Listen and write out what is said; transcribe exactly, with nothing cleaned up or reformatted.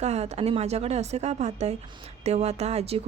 का आहात आणि माझ्याकडे असे का पाहताय? तेव्हा आता आजी.